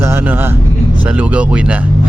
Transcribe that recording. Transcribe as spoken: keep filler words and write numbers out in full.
Sa ano ha? Sa Lugaw Queen ha.